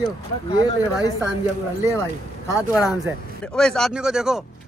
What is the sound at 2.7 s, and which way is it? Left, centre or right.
Speech, centre.